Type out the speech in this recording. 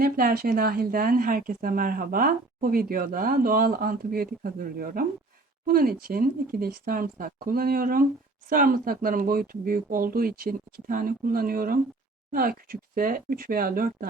Zeynep'le Her Şey Dahil'den herkese merhaba. Bu videoda doğal antibiyotik hazırlıyorum. Bunun için 2 diş sarımsak kullanıyorum. Sarımsakların boyutu büyük olduğu için 2 tane kullanıyorum. Daha küçükse 3 veya 4 tane.